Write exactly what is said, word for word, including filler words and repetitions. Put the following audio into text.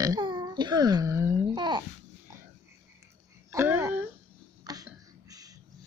Yeah.